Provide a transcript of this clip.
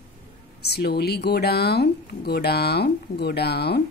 Slowly go down, go down, go down.